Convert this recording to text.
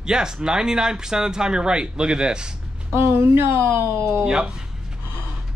Yes, 99% of the time you're right. Look at this. Oh no. Yep.